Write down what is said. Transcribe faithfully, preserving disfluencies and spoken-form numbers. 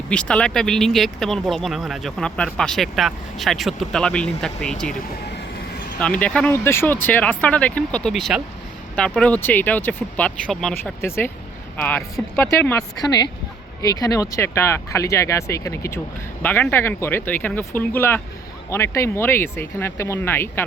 বিশতলা একটা বিল্ডিংয়ে তেমন বড় মনে হয় না, যখন আপনার পাশে একটা ষাট সত্তর তলা বিল্ডিং থাকবে এই যে এরকম। তো আমি দেখানোর উদ্দেশ্য হচ্ছে রাস্তাটা দেখেন কত বিশাল, তারপরে হচ্ছে এটা হচ্ছে ফুটপাত, সব মানুষ হাঁটতেছে। আর ফুটপাতের মাঝখানে এইখানে হচ্ছে একটা খালি জায়গা আছে, এখানে কিছু বাগান টাগান করে। তো এখানকার ফুলগুলা অনেকটাই মরে গেছে, এখানে আর তেমন নাই, কারণ।